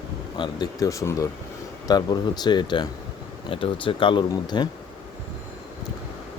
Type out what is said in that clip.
আর দেখতেও সুন্দর। তারপর হচ্ছে এটা, এটা হচ্ছে কালোর মধ্যে।